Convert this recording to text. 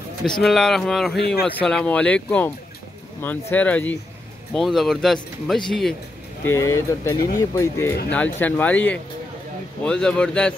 बिस्मिल्लाहिर्रहमानिर्रहीम, अस्सलाम वालेकुम। मानसेरा जी बहुत ज़बरदस्त मच्छी है ते इधर तलीनी पई ते नाल शनवारी है, बहुत ज़बरदस्त।